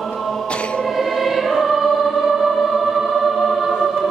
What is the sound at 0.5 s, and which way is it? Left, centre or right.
Choir, left.